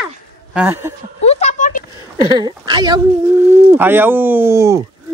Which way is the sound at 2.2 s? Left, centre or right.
Centre.